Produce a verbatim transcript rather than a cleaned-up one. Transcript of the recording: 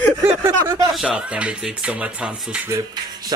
Kjartan er digg som et Hansos rib.